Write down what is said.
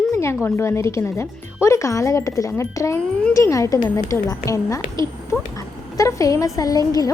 ഇന്ന് ഞാൻ കൊണ്ടുവന്നിരിക്കുന്നത് ഒരു കാലഘട്ടത്തിൽ അങ്ങ് ട്രെൻഡിങ് ആയിട്ട് നിന്നിട്ടുള്ള, എന്നാൽ ഇപ്പോൾ അത്ര ഫേമസ് അല്ലെങ്കിലും.